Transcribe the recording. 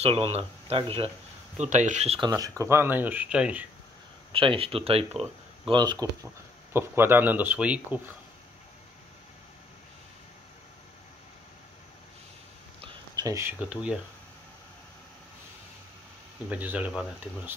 Solone. Także tutaj jest wszystko naszykowane już, część tutaj gąsków powkładane do słoików. Część się gotuje i będzie zalewane tym.